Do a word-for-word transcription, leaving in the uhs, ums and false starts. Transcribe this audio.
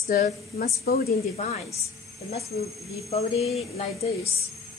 The mask folding device. The mask will be folded like this.